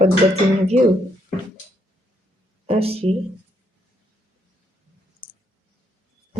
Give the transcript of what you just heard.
पद्धतीने घेऊ अशी.